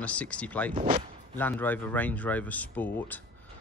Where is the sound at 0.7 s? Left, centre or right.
Right.